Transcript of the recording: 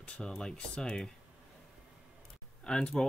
like so. And well,